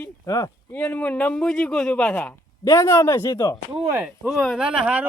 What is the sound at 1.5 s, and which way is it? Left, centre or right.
Speech, centre.